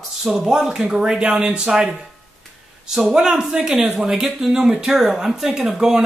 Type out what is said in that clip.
So the bottle can go right down inside of it. So what I'm thinking is when I get the new material, I'm thinking of going